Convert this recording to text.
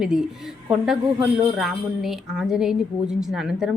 కొండ గుహల్లో రాముణ్ణి, ఆంజనేయుని పూజించిన అనంతరం.